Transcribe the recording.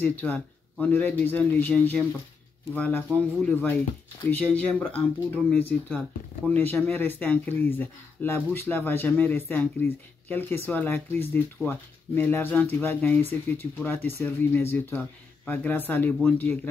Étoiles, on aurait besoin de gingembre. Voilà, comme vous le voyez, le gingembre en poudre, mes étoiles, pour ne jamais rester en crise. La bouche là va jamais rester en crise, quelle que soit la crise de toi. Mais l'argent, tu vas gagner ce que tu pourras te servir, mes étoiles. Pas grâce à le bon Dieu.